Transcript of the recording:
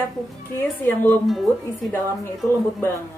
Cookies yang lembut, isi dalamnya itu lembut banget.